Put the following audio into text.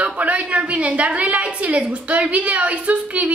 Por hoy no olviden darle like si les gustó el video y suscribirse.